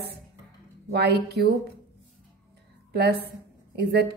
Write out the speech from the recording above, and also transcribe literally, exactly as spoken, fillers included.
Y cube plus z.